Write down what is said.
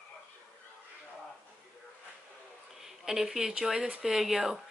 And if you enjoy this video,